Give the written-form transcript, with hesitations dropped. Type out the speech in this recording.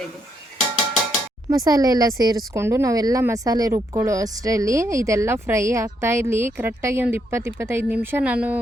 ಮಸಾಲೆ ಎಲ್ಲ ಸೇರಿಸ್ಕೊಂಡು ನಾವೆಲ್ಲ ಮಸಾಲೆ ರುಬ್ಕೊಳ್ಳೋ ಅಷ್ಟರಲ್ಲಿ ಇದೆಲ್ಲ ಫ್ರೈ ಆಗ್ತಾ ಇರಲಿ. ಕರೆಕ್ಟಾಗಿ ಒಂದು 20-25 ನಿಮಿಷ ನಾನು.